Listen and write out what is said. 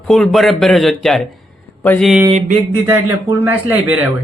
ફૂલ બરાબર જ અત્યારે. પછી બેગ દીધા એટલે ફૂલ મેસલાઈ ભેરા હોય.